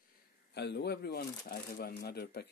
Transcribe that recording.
Hello everyone, I have another package.